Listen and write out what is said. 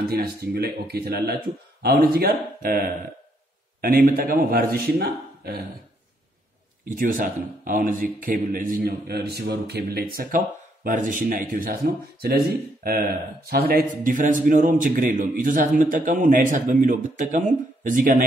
Antenna setting ላይ okay ትላላችሁ። አሁን እዚህ ጋር እኔ የምጠቀመው ቫርዚሽ እና ኢትዮሳት ነው። አሁን እዚህ ኬብል እዚህኛው receiver ኡ cable ላይ የተሰካው ቫርዚሽ እና ኢትዮሳት ነው። ስለዚህ ሳተላይት difference ቢኖረውም ችግር የለውም። ኢትዮሳት የምትጠቀሙ ናይልሳት በሚለው ብትጠቀሙ እዚህ ጋር።